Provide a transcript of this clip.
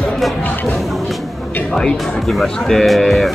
はい、続きまして。